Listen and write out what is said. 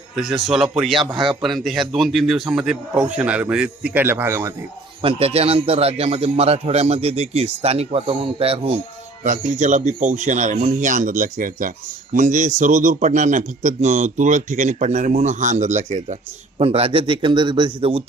तसेच सोलापूर या भागापर्यंत ह्या 2-3 दिवसामध्ये पाऊस येणार आहे, म्हणजे तिकडल्या भागामध्ये. पण त्याच्यानंतर राज्यामध्ये मराठवाड्यामध्ये देखील स्थानिक वातावरण तयार होऊन रात्रीच्याला बी पाऊस येणार आहे, म्हणून हे अंदाज लक्षात घ्यायचा. म्हणजे सर्वदूर पडणार नाही, फक्त तुरळक ठिकाणी पडणार आहे, म्हणून हा अंदाज लक्षात घ्यायचा. पण राज्यात एकंदरीत परिस्थिती.